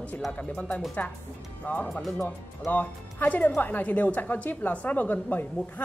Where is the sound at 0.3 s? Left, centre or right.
Left.